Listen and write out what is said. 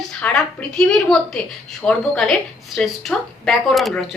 সারা পৃথিবীর মধ্যে সর্বকালের শ্রেষ্ঠ ব্যাকরণ রচয়িতা।